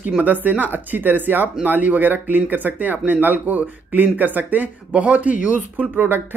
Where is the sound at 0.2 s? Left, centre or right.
Right.